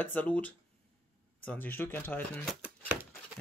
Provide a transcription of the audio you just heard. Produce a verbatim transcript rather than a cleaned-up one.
Salut, zwanzig Stück enthalten.